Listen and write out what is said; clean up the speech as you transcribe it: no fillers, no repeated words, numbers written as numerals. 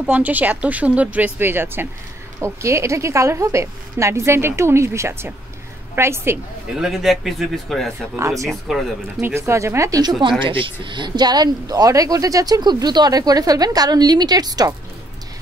50-এ এত সুন্দর ড্রেস পেয়ে যাচ্ছেন। ওকে, এটা কি কালার হবে? না, ডিজাইনটা একটু 19-20 আছে, প্রাইস সেম। এগুলো কিন্তু এক পিস দুই পিস করে আছে আপু, এগুলো মিক্স করা যাবে না, ঠিক আছে? মিক্স করা যাবে না। 350। যারা অর্ডার করতে চাচ্ছেন খুব দ্রুত অর্ডার করে ফেলবেন, কারণ লিমিটেড স্টক।